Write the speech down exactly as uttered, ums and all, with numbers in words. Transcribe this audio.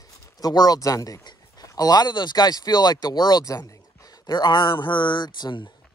The world's ending. A lot of those guys feel like the world's ending. Their arm hurts and